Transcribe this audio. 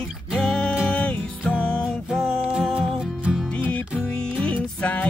Stone for deep inside.